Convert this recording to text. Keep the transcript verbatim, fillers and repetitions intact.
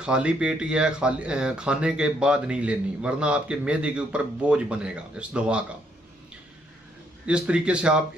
खाली पेट ही है, खाली खाने के बाद नहीं लेनी, वरना आपके मैदे के ऊपर बोझ बनेगा इस दवा का। इस तरीके से आप।